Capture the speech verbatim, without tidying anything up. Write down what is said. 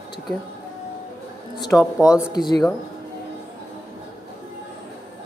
ठीक है, stop, pause कीजिएगा।